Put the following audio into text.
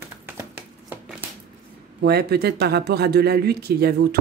Ouais, peut-être par rapport à de la lutte qu'il y avait autour.